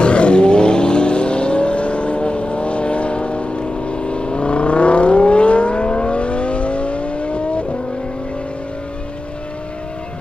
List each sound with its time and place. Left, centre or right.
0.0 s vehicle: left